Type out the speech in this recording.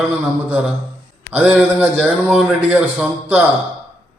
నమ్ముతారా? అదేవిధంగా జగన్మోహన్ రెడ్డి గారి సొంత